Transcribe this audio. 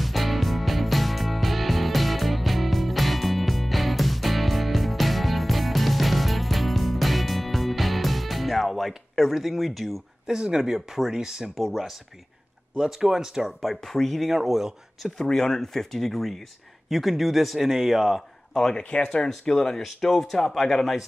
Now, like everything we do, this is going to be a pretty simple recipe. Let's go ahead and start by preheating our oil to 350 degrees. You can do this in a like a cast iron skillet on your stovetop. I got a nice